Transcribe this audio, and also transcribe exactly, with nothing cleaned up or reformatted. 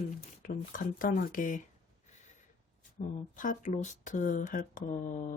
좀 간단하게 어, pot roast 할 거.